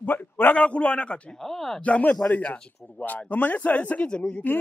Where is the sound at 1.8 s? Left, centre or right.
Left.